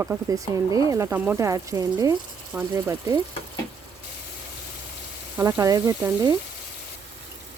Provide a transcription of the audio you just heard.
పక్కకు తీసేయండి. ఇలా టమోటా యాడ్ చేయండి క్వాంటిటీ బట్టి. అలా కలియబెట్టండి.